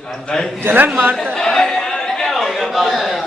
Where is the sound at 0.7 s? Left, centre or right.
Right.